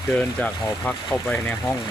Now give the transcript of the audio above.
เดินจากหอพักเข้าไปในห้อง